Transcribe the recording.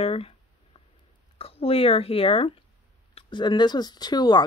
Clear here. And this was too long.